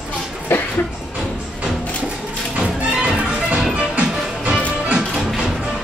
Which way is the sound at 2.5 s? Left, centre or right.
Right.